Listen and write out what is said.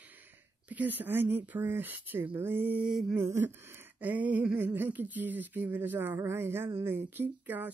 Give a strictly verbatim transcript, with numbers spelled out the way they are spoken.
Because I need prayers too, believe me. Amen. Thank you, Jesus. Be with us all right. Hallelujah. Keep God.